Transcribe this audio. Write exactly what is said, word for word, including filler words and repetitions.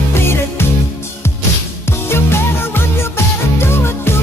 Beat it. You better run, you better do what you.